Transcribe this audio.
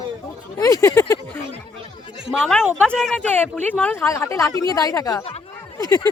মামার অভ্যাস হয়ে গেছে পুলিশ মানুষ হাতে লাঠি নিয়ে দাঁড়িয়ে থাকা।